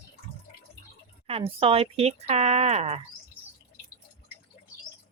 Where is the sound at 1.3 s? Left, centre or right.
Right.